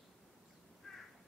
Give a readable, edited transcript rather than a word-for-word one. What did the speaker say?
(no speech)